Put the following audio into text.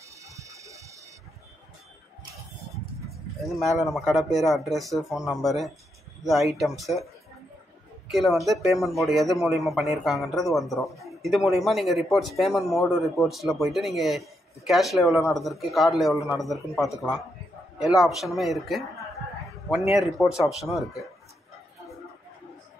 இது மேலே நம்ம கடை பேர், address, phone number, இது ஐட்டம்ஸு. கீழே வந்து பேமெண்ட் மோடு எது மூலிமா பண்ணியிருக்காங்கன்றது வந்துடும். இது மூலிமா நீங்கள் reports, payment mode ரிப்போர்ட்ஸில் போய்ட்டு நீங்கள் கேஷில் எவ்வளோ நடந்திருக்கு, கார்டில் எவ்வளோ நடந்திருக்குன்னு பார்த்துக்கலாம். எல்லா ஆப்ஷனுமே இருக்குது. 1 இயர் ரிப்போர்ட்ஸ் ஆப்ஷனும் இருக்குது.